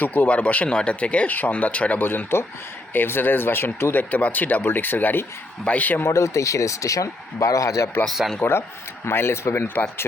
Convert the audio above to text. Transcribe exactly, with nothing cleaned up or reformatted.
শুক্রবার বসে নয়টা থেকে সন্ধ্যা ছয়টা পর্যন্ত। FZS version two দেখতে পাচ্ছি, ডাবল ডিক্সের গাড়ি, বাইশের মডেল, তেইশের রেজিস্ট্রেশন, বারো হাজার প্লাস রান করা, মাইলেজ পাবেন পাঁচ।